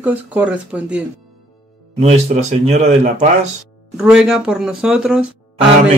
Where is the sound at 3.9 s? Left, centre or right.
Centre.